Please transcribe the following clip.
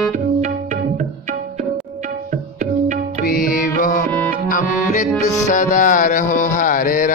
पीवो अमृत सदा रहो हरे।